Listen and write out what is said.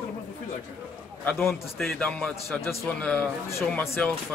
I don't want to stay that much. I just want to show myself.